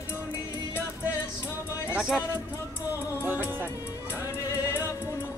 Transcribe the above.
Rakib, বল রাখো sir.